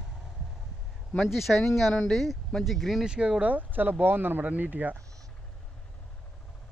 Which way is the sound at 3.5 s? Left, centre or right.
Right.